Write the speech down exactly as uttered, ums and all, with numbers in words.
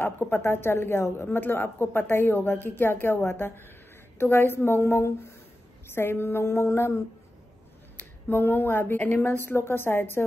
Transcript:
आपको पता चल गया होगा, मतलब आपको पता ही होगा कि क्या क्या हुआ था। तो गाइस मोंग मोंग सही मोंग मोंग ना मोंग मोंग अभी एनिमल्स लोग का साइड से।